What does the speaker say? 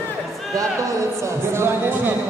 Готовится Сафонов.